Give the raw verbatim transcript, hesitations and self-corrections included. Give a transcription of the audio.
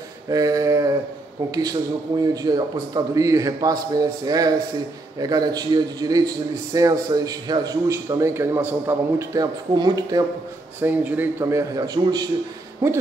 É, conquistas no cunho de aposentadoria, repasse para o I N S S, é, garantia de direitos e licenças, reajuste também, que a animação estava muito tempo, ficou muito tempo sem o direito também a reajuste. Muitas